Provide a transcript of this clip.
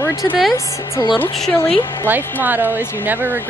To this, it's a little chilly. Life motto is you never regret.